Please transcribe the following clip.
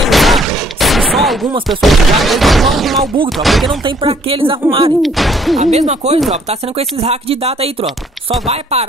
Usar, se só algumas pessoas usarem, eles não vão arrumar o bug, tropa, porque não tem pra que eles arrumarem. A mesma coisa, tropa, tá sendo com esses hacks de data aí, tropa. Só vai parar.